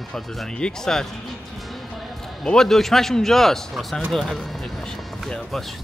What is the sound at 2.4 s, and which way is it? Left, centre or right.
Speech, centre.